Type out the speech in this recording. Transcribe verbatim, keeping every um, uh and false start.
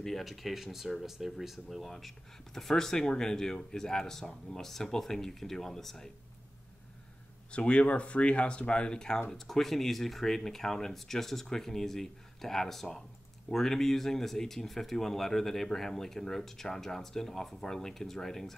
The education service they've recently launched. But the first thing we're gonna do is add a song, the most simple thing you can do on the site. So we have our free House Divided account. It's quick and easy to create an account, and it's just as quick and easy to add a song. We're gonna be using this eighteen fifty-one letter that Abraham Lincoln wrote to John Johnston off of our Lincoln's Writings.